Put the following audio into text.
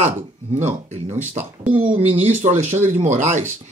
Não, ele não está. O ministro Alexandre de Moraes